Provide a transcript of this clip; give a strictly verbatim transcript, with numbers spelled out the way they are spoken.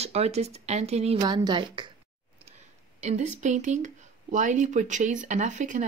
Artist Anthony van Dyck. In this painting, Wiley portrays an African.